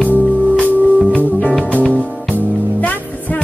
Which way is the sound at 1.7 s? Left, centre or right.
Left.